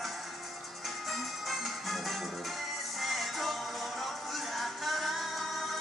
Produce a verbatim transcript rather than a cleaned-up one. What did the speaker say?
お。